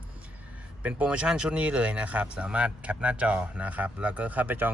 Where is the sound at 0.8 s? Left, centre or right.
Centre.